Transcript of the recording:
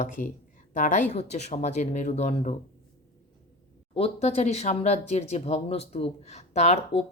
রাখে। তারাই হচ্ছে সমাজের মেরুদণ্ড। অত্যাচারী সাম্রাজ্যের যে ভগ্নস্তূপ, তার।